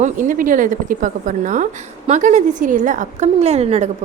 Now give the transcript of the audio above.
இந்த வீடியோவில் இதை பற்றி பார்க்க போகிறோன்னா, மகாநதி சீரியலில் அப்கமிங்கில் என்ன நடக்க.